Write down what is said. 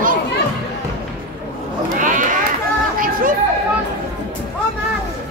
Ein Schuss!